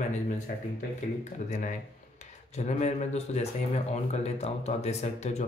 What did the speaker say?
Management setting पे click कर देना है। जनरल मैनेजमेंट दोस्तों जैसे ही मैं ऑन कर लेता हूँ तो आप देख सकते हो जो।